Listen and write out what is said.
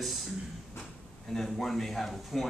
And then one may have a point.